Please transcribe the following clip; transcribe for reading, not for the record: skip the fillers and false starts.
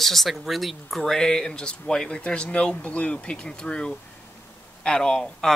It's just like really gray and just white. Like there's no blue peeking through at all.